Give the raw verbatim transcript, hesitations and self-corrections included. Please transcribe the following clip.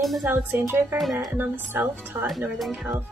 My name is Alexandria Garnett and I'm a self-taught Northern California.